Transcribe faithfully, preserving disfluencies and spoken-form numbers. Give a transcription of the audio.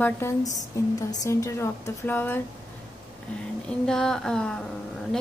Buttons in the center of the flower, and in the uh, next.